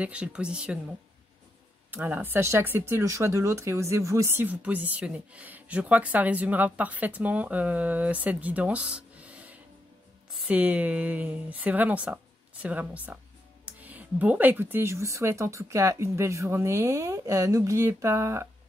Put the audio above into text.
Que j'ai le positionnement. Voilà, sachez accepter le choix de l'autre et osez vous aussi vous positionner. Je crois que ça résumera parfaitement cette guidance. C'est vraiment ça. C'est vraiment ça. Bon, bah écoutez, je vous souhaite en tout cas une belle journée. N'oubliez pas.